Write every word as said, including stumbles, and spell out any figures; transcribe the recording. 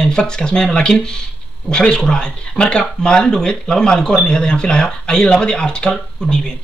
Factskaas mayna, laakiin waxbay isku raaceen. Marka maalin dhaweed, laba maalin ka hor inaheed ayaan filayaa, ayay labadii article u dhiibeen.